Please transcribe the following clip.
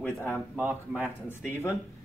With Mark, Matt and Stephen.